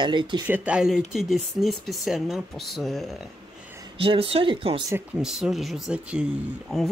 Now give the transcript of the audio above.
Elle a été faite, elle a été dessinée spécialement pour ce. J'aime ça, les concepts comme ça, je veux dire, on